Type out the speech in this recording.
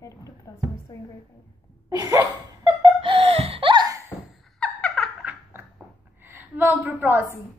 Quero ir pro próximo, estou envergonhada. Vamos pro próximo.